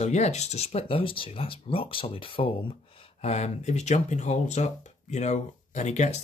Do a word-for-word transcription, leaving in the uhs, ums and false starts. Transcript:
So yeah, just to split those two, that's rock solid form. Um, if his jumping holds up, you know, and he gets